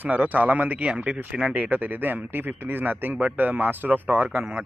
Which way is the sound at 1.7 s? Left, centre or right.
Right.